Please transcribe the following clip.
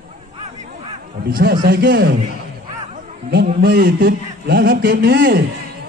อภิชาติสายแก้ว นั่งไม่ติดแล้วครับเกมนี้